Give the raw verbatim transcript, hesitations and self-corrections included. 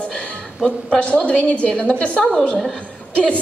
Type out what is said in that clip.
Вот прошло две недели. Написала уже песню.